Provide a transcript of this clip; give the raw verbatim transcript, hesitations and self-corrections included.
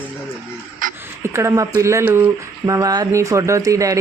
ఇక్కడ మా పిల్లలు మా వారిని ఫోటో తీ డాడీ.